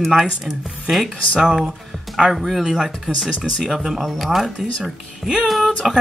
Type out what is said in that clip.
Nice and thick, so I really like the consistency of them a lot. These are cute. Okay.